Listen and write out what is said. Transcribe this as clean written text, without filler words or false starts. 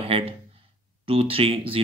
Head 23.